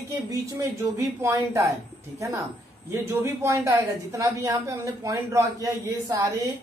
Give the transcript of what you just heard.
के बीच में जो भी पॉइंट आए, ठीक है ना, ये जो भी पॉइंट आएगा, जितना भी यहाँ पे हमने पॉइंट ड्रॉ किया, ये सारे।